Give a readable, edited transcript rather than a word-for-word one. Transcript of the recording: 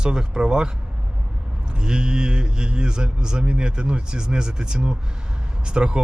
Правах її замінити, ну, знизити ціну страховки.